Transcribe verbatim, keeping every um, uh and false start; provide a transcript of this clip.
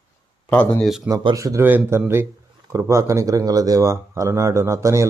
ప్రార్థన చేసుకుందాం. పరిశుద్ధమైన తండ్రి, కృపా కనికరం గల దేవ, అలనాడు నతనయేలు.